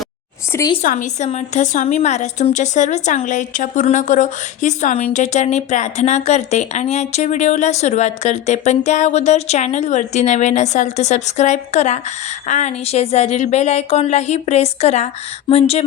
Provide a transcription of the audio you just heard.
श्री स्वामी समर्थ. स्वामी महाराज तुमच्या सर्व चांगल्या इच्छा पूर्ण करो ही स्वामींच्या चरणी प्रार्थना करते आणि आजच्या व्हिडिओला सुरुवात करते. पण त्या अगोदर चॅनलवरती नवीन असाल तर सबस्क्राईब करा आणि शेजारील बेल आयकॉनलाही प्रेस करा, म्हणजे.